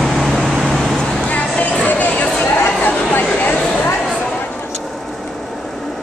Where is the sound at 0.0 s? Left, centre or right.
Centre.